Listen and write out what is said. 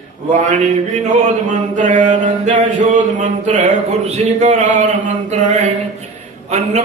वाणी विनोद मंत्र, आनंद शोध मंत्र, कुर्सी करार मंत्र, अन्न।